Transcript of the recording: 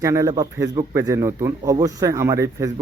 চ্যানেলে বা ফেসবুক পেজে নতুন, অবশ্যই আমার এই ফেসবুক।